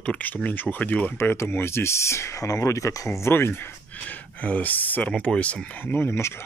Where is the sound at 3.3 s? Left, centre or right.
Left.